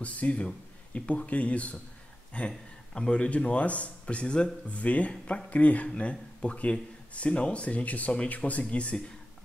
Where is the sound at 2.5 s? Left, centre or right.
Centre.